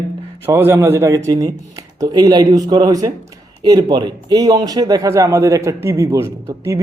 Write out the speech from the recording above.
সহজে আমরা যেটাকে চিনি, তো এই লাইট ইউজ করা হয়েছে। এরপরে এই অংশে দেখা যায় আমাদের একটা টিভি বসবে। তো টিভি।